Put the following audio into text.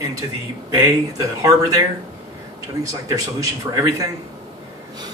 Into the bay, the harbor there, which I think is like their solution for everything.